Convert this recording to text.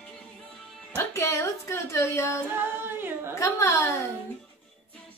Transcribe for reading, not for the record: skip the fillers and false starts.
Okay, let's go, Doyoung. Come on.